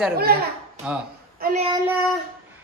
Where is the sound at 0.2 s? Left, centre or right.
Right.